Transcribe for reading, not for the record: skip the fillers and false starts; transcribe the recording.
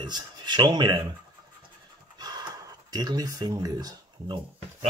Show me them. Diddly fingers. No.